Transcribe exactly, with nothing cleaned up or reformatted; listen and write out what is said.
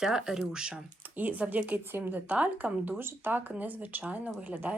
Ця рюша. І завдяки цим деталькам дуже так незвичайно виглядає.